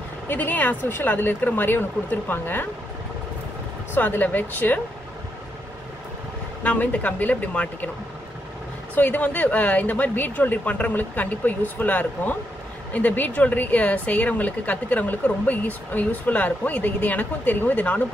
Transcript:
இதுலேயும் as usual அதில் இருக்கிற மாதிரியே ஒன்று கொடுத்துருப்பாங்க. ஸோ அதில் வச்சு நாம் இந்த கம்பியில் இப்படி மாட்டிக்கணும். ஸோ இது வந்து இந்த மாதிரி பீட் ஜுவல்லரி பண்ணுறவங்களுக்கு கண்டிப்பாக யூஸ்ஃபுல்லாக இருக்கும். இந்த பீட் ஜுவல்லரி செய்கிறவங்களுக்கு, கற்றுக்கிறவங்களுக்கு ரொம்ப யூஸ்ஃபுல்லாக இருக்கும். இது எனக்கும் தெரியும், இது நானும்.